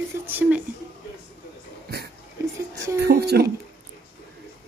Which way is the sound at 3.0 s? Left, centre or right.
Right.